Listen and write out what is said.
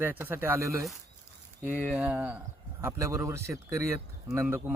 याच्यासाठी आलेलो आहे की आपल्याबरोबर शेतकरी आहेत नंदकुमार.